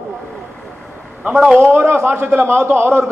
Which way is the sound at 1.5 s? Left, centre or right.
Right.